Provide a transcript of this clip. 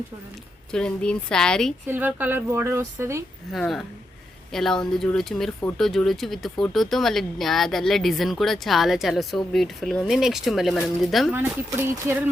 చూడండి. చూడండి, దీని శారీ. Silver colour border వస్తుంది. ఎలా ఉందో చూడొచ్చు మీరు, ఫోటో చూడొచ్చు విత్ ఫోటోతో. మళ్ళీ అదల్లా డిజైన్ కూడా చాలా చాలా సో బ్యూటిఫుల్గా ఉంది. నెక్స్ట్ మళ్ళీ మనం చూద్దాం. మనకి ఇప్పుడు ఈ చీరలు.